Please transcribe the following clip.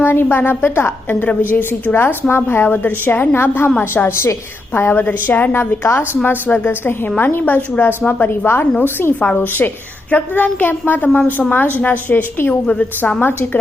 હેમાનીબાના પિતા ઇન્દ્રવિજયસિંહ ચુડાસમા ભાયાવદર શહેરના ભામાશાહ છે. ભાયાવદર શહેરના વિકાસમાં સ્વર્ગસ્થ હેમાનીબા ચુડાસમા પરિવારનો સિંહ ફાળો છે. રક્તદાન કેમ્પમાં તમામ સમાજના શ્રેષ્ઠીઓ, વિવિધ સામાજિક